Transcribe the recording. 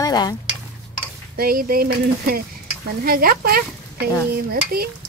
Mấy bạn? Tùy mình hơi gấp á thì nửa tiếng.